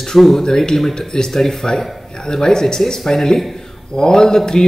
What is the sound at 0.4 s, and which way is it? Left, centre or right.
Speech, centre.